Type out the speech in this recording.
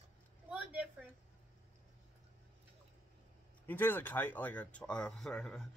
A little different. You can taste a kite, like a sorry.